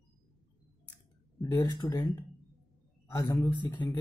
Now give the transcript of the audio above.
Dear student, आज हम लोग सीखेंगे।